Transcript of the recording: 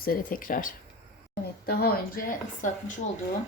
Üzere tekrar. Evet, daha önce ıslatmış olduğum.